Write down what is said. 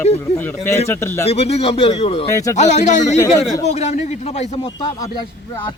പുള്ളിയുടെ തേച്ചിട്ടില്ല. സിമന്റും കമ്പി ഇറക്കി കൊടുക്കണം. തേച്ചിട്ടില്ല. അല്ല, ഒരു കാര്യം, ഈ ഗൾഫ് പ്രോഗ്രാമിന് കിട്ടുന്ന പൈസ മൊത്തം അഭിലാഷ്.